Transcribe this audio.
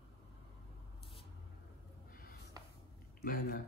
Đây là.